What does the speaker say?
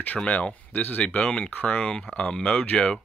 Trammell. This is a Bowman Chrome Mojo.